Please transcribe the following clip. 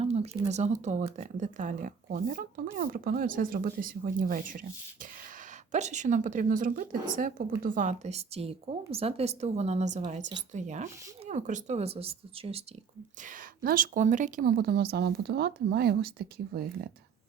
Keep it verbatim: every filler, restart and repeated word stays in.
Нам необхідно заготовити деталі коміра, тому я вам пропоную це зробити сьогодні ввечері. Перше, що нам потрібно зробити, це побудувати стійку. За Д С Т У вона називається стояк, тому я використовую зазвичай стійку. Наш комір, який ми будемо з вами будувати, має ось такий вигляд.